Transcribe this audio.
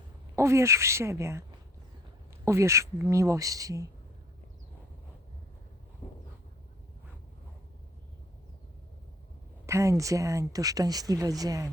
Uwierz w siebie. Uwierz w miłości. Ten dzień to szczęśliwy dzień.